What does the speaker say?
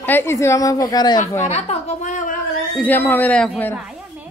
Y si vamos a enfocar allá afuera. Y si vamos a ver allá afuera.